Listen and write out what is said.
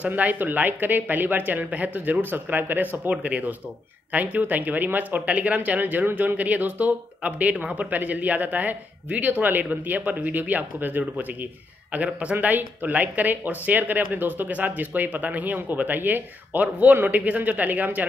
पसंद आई तो लाइक करें, पहली बार चैनल पर है तो जरूर सब्सक्राइब करें, सपोर्ट करिए दोस्तों। Thank you, thank you very much. और टेलीग्राम चैनल जरूर ज्वाइन करिए दोस्तों, अपडेट वहां पर पहले जल्दी आ जाता है, वीडियो थोड़ा लेट बनती है पर वीडियो भी आपको जरूर पहुंचेगी। अगर पसंद आई तो लाइक करें और शेयर करें अपने दोस्तों के साथ, जिसको ये पता नहीं है उनको बताइए। और वो नोटिफिकेशन जो टेलीग्राम चैनल।